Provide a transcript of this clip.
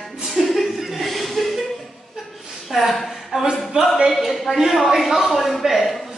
Ja, I was butt naked, maar in ieder geval, ik lag gewoon in mijn bed.